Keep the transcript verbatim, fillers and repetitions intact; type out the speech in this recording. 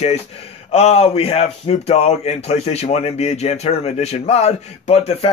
Case, uh, we have Snoop Dogg in PlayStation one N B A Jam Tournament Edition mod, but the fact